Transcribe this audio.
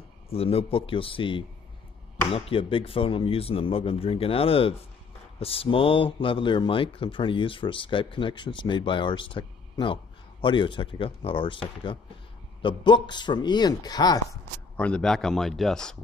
For the notebook, you'll see the Nokia big phone I'm using, the mug I'm drinking out of, a small lavalier mic I'm trying to use for a Skype connection. It's made by Audio Technica, not Ars Technica. The books from Ian Kath are in the back of my desk.